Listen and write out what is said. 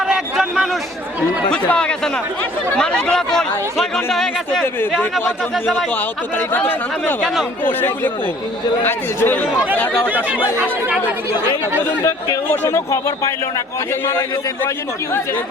একজন মানুষ খুঁজ পাওয়া গেছে না। মানুষগুলো কই? 6 ঘন্টা হয়ে গেছে, এখনো বলতেছে যে ভাই আপনারা থামেন, থামেন কেন? 11টার সময়। এই পর্যন্ত কেউ কোনো খবর পাইলো না, কয়জন মারা গেছে, কয়জন কি হয়েছে।